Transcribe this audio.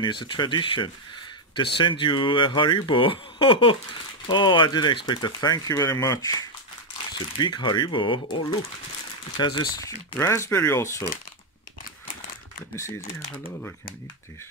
It's a tradition. They send you a Haribo. Oh, I didn't expect that. Thank you very much. It's a big Haribo. Oh, look. It has this raspberry also. Let me see, is it halal? I can eat this.